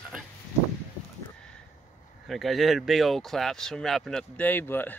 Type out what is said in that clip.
All right, guys, I had a big old clap, so I'm wrapping up the day, but